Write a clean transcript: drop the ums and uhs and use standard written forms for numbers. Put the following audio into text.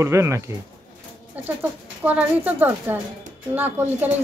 করবেন নাকি? এটা তো করারই তো দরকার, না করলে কেন?